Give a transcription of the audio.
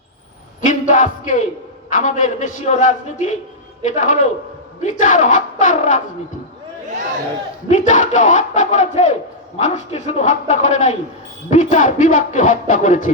কিন্তু আজকে আমাদের দেশীয় রাজনীতি, এটা হলো বিচার হত্যার রাজনীতি। বিচারকে হত্যা করেছে, মানুষকে শুধু হত্যা করে নাই, বিচার বিভাগকে হত্যা করেছে।